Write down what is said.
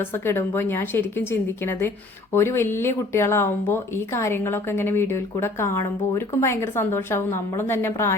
ഒക്കെ ഇടുമ്പോൾ ഞാൻ ശരിക്കും ചിന്തിക്കണത്, ഒരു വലിയ കുട്ടികളാവുമ്പോൾ ഈ കാര്യങ്ങളൊക്കെ ഇങ്ങനെ വീഡിയോയിൽ കൂടെ കാണുമ്പോൾ അവർക്കും ഭയങ്കര സന്തോഷമാവും. നമ്മളും തന്നെ പ്രായം.